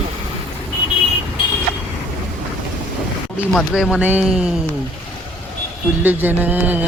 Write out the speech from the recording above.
ನೋಡಿ, ಮದ್ವೆ ಮನೆ ಫುಲ್ ಜನ.